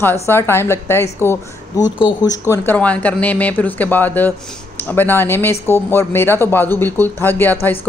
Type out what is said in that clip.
खासा टाइम लगता है इसको दूध को खुश्क करने में, फिर उसके बाद बनाने में इसको। और मेरा तो बाजू बिल्कुल थक गया था इसको।